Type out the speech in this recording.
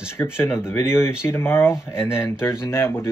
Description of the video you see tomorrow, and then Thursday night we'll do